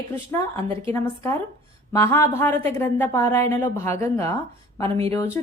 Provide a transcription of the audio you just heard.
కృష్ణ, అందరికీ నమస్కారం. మహాభారత గ్రంథ పారాయణలో భాగంగా మనం ఈరోజు